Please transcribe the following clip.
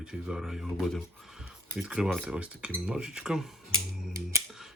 І зараз його будемо відкривати ось таким ножичком.